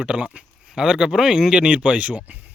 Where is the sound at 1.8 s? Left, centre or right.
Right.